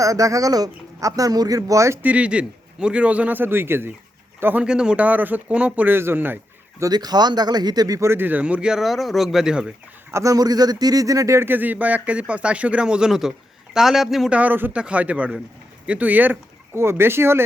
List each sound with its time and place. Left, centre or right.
0.0 s a man's voice: right
2.0 s speech: centre
4.6 s speech: centre
6.9 s speech: right
7.9 s speech: right; by 9.7 s centre
10.1 s a man's voice: right
10.3 s a man's voice: right; by 14.3 s centre
14.3 s speech: centre